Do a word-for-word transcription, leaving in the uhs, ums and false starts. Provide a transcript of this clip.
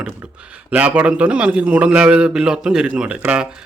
ఇప్పుడు లేకపోవడంతోనే మనకి మూడు వందల యాభై బిల్లు వస్తాం జరిగింది అనమాట ఇక్కడ.